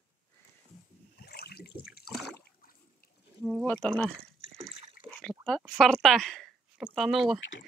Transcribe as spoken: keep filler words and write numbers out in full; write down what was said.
Вот она. Форта, форта. Фортанула.